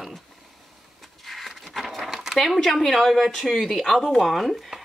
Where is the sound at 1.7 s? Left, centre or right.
Centre.